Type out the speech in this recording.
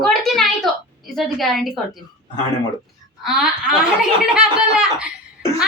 ಕೊಡ್ತೀನಿ, ಆಯ್ತು, ಈ ಸತಿ ಗ್ಯಾರಂಟಿ ಕೊಡ್ತೀನಿ. ಆಣೆ ಮಾಡು. ಆಣೆ ಗೀಣೆ ಆಗಲ್ಲ.